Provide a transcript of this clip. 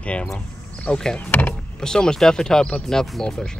Camera. Okay. But someone's definitely talking about the Nephemola fishing.